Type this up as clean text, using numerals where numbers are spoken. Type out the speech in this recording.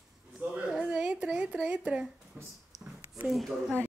Anda, entra, entra, entra. Sim, vai.